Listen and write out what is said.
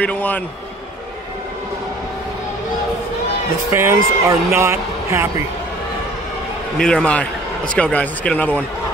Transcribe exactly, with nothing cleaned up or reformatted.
Three to one. The fans are not happy. Neither am I. Let's go, guys. Let's get another one.